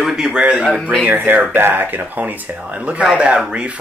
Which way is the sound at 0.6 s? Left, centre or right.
Centre.